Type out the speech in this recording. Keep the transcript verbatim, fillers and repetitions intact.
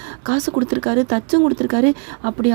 காசு கொடுத்துருக்காரு, தச்சும் கொடுத்துருக்காரு. அப்படி.